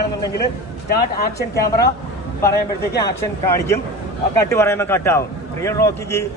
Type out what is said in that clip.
ആണെന്നുണ്ടെങ്കിൽ start action camera പറയുമ്പോഴത്തേക്ക് action കാണിക്കും, കട്ട് പറയുമ്പോൾ കട്ടാവും. റിയൽ റോക്കിക്ക്.